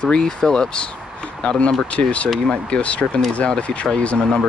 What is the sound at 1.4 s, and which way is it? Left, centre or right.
Speech, left.